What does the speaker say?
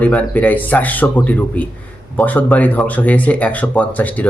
পরিমাণ প্রায় 400 কোটি রুপি। বসতবাড়ি ধ্বংস হয়েছে 150টিরও।